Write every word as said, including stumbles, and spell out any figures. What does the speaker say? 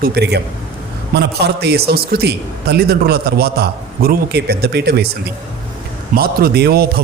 పెరిగాం. మన భారతీయ సంస్కృతి తల్లిదండ్రుల తర్వాత గురువుకే పెద్దపీట వేసింది. మాతృదేవోభవ.